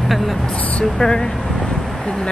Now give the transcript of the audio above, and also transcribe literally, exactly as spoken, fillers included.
I'm super